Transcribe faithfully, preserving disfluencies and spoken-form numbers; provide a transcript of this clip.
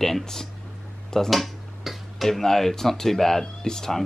Dents. Doesn't, even though it's not too bad this time.